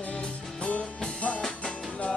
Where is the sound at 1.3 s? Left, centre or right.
Centre.